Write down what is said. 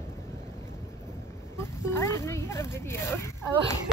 I didn't know you had a video. Oh.